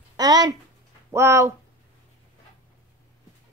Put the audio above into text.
And, well,